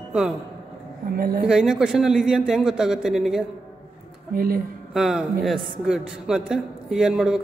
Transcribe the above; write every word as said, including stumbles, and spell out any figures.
ಹಾಂ. ಆಮೇಲೆ ಈಗ ಐದನೇ ಕ್ವಶನಲ್ಲಿ ಇದೆಯಾ ಅಂತ ಹೆಂಗೆ ಗೊತ್ತಾಗುತ್ತೆ ನಿನಗೆ? ಮೇಲೆ. ಹಾಂ, ಎಸ್, ಗುಡ್. ಮತ್ತು ಈಗ ಏನು ಮಾಡ್ಬೇಕು?